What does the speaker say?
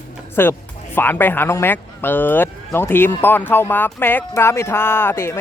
เสิร์ฟฝานไปหาน้องแม็ก เปิดน้องทีมป้อนเข้ามาแม็กรามิทาเตะไม่